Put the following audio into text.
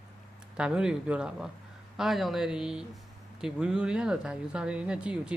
ဒါမျိုးတွေကိုပြောတာပါ။အားကြောင့်လည်းဒီဗီဒီယိုတွေကတော့ဒါ user တွေနဲ့ကြည့်ကိုကြည့်။